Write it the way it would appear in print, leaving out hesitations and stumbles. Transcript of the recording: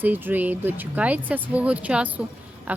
CGA дочекається свого часу, а